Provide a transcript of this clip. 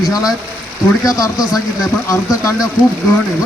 विशाल आहेत. थोडक्यात अर्थ सांगितलाय, पण अर्थ काढल्या खूप गहन आहे.